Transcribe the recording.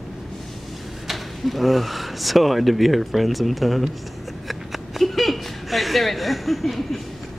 Ugh, so hard to be her friend sometimes. Right there, right there.